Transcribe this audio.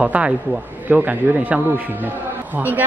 好大一部啊，给我感觉有点像陆巡呢。哇。应该。